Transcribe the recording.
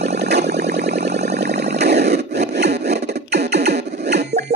(no speech)